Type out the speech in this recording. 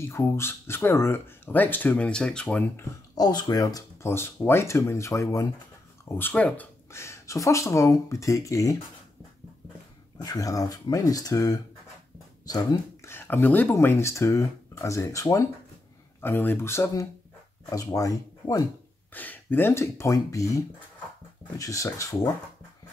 Equals the square root of x2 minus x1 all squared plus y2 minus y1 all squared. So first of all, we take A, which we have minus 2, 7, and we label minus 2 as x1, and we label 7 as y1. We then take point B, which is 6, 4,